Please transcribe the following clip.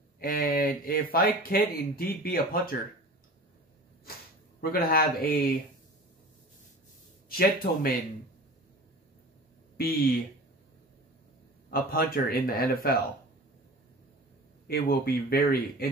And if I can indeed be a punter, we're going to have a gentleman be a punter in the NFL. It will be very